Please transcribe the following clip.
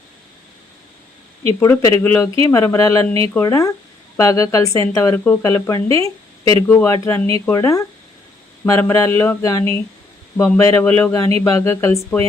ఇప్పుడు పెరుగులోకి మరమరాలన్నీ కూడా బాగా కలిసేంత వరకు కలపండి. పెరుగు వాటర్ అన్నీ కూడా మరమరాల్లో కానీ బొంబాయి రవ్వలో కానీ బాగా కలిసిపోయే.